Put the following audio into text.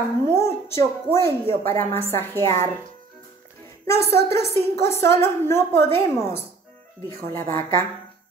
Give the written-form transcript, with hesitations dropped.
Mucho cuello para masajear. Nosotros cinco solos no podemos, dijo la vaca.